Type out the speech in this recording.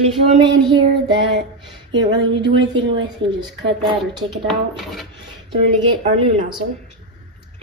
Filament in here that you don't really need to do anything with. You can just cut that or take it out. Then we're gonna get our new nozzle.